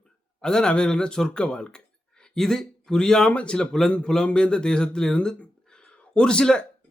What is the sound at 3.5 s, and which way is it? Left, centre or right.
Speech, centre.